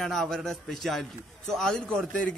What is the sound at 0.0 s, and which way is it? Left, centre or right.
A man's voice, centre.